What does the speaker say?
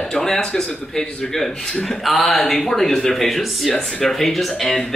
Don't ask us if the pages are good. The important thing is their pages. Yes. Their pages, and